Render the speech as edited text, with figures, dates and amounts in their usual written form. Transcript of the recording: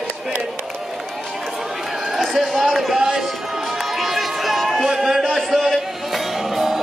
Spin. That's it, louder, guys. Good, very nice, louder.